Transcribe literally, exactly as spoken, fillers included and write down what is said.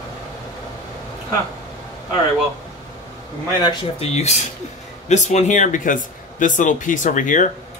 Huh. All right, well, we might actually have to use this one here because this little piece over here